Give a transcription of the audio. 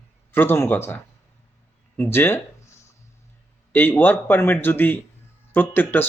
প্রথম কথা যে এই ওয়ার্ক পারমিট যদি প্রত্যেকটা